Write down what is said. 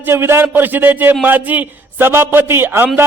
विधान परिषदेचे माजी सभापती आमदार.